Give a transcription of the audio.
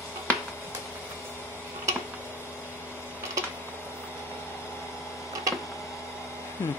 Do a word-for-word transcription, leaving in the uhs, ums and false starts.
Hmm.